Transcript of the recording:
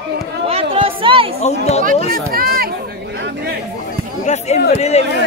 4-6. Auto. Class M ba nila?